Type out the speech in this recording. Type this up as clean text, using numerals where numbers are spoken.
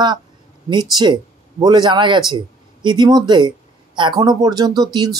নিচ্ছে বলে জানা গেছে। ইতিমধ্যে এখনও পর্যন্ত 3